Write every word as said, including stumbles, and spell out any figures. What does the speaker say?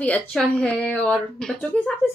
अच्छा है और बच्चों के हिसाब से।